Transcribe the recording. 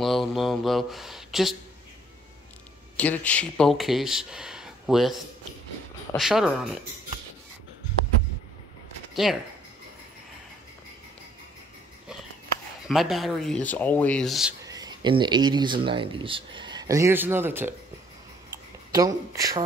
Low and low and low. Just get a cheapo case with a shutter on it. There. My battery is always in the 80s and 90s. And here's another tip. Don't charge.